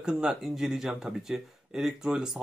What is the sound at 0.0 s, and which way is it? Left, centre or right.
Speech, centre.